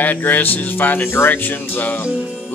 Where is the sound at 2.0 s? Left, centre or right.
Right.